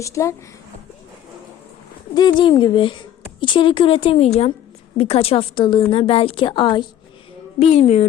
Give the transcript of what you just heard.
Dediğim gibi içerik üretemeyeceğim birkaç haftalığına, belki ay, bilmiyorum.